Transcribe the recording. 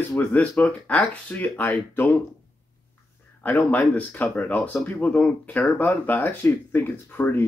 With this book, actually, I don't mind this cover at all. Some people don't care about it, but I actually think it's pretty.